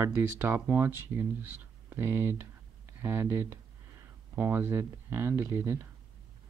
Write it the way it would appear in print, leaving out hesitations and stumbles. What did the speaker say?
The stopwatch, you can just play it, add it, pause it, and delete it.